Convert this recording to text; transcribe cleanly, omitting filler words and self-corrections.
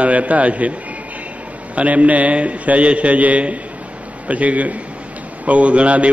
રહેતા હશે અને એમને સહેજે સહેજે પછી બહુ ઘણા દિવસ.